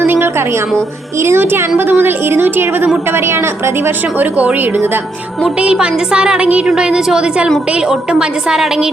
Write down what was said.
നിങ്ങൾക്കറിയാമോ? 250 മുതൽ 270 മുട്ട വരെയാണ് പ്രതിവർഷം ഒരു കോഴി ഇടുന്നത്. മുട്ടയിൽ പഞ്ചസാര അടങ്ങിയിട്ടുണ്ടോ എന്ന് ചോദിച്ചാൽ മുട്ടയിൽ ഒട്ടും പഞ്ചസാര.